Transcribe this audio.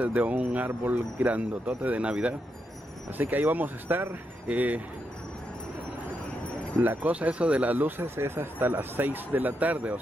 De un árbol grandotote de Navidad. Así que ahí vamos a estar. La cosa eso de las luces es hasta las 6 de la tarde. O